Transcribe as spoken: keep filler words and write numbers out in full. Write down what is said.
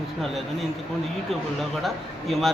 లేదని ఇంతకుముందు యూట్యూబ్లో కూడా ఈ.